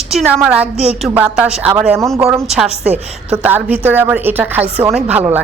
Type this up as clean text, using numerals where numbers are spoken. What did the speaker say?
বৃষ্টি নামার আগ দিয়ে একটু বাতাস, আবার এমন গরম ছাড়ছে, তো তার ভিতরে আবার এটা খাইছে, অনেক ভালো লাগে।